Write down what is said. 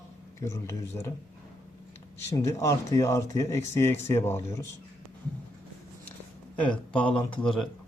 Görüldüğü üzere. Şimdi artıyı artıya, eksiye eksiye bağlıyoruz. Evet, bağlantıları.